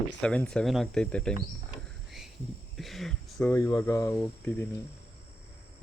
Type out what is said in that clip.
7:07 ಆಗ್ತೈತೆ time. So ಇವಾಗ ಹೋಗ್ತಿದ್ದೀನಿ.